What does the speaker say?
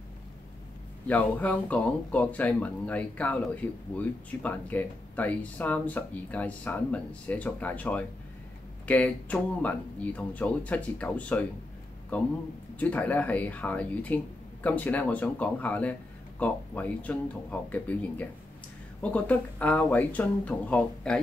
由香港國際文藝交流協會主辦嘅第32屆散文寫作大賽嘅中文兒童組7至9歲，咁主題呢係下雨天。今次呢，我想講下呢郭偉津同學嘅表現嘅。我覺得阿偉津同學。